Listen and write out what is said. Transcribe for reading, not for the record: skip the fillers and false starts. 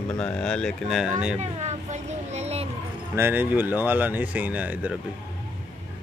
बनाया है लेकिन है नहीं अभी। नहीं, झूलों वाला नहीं सीन है इधर अभी।